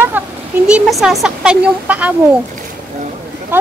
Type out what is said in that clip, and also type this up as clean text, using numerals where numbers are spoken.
Hindi masasaktan yung paa mo.